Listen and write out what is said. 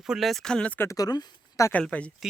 पुढल्या वेळेस खालनंच कट करून टाकायला पाहिजे. ती.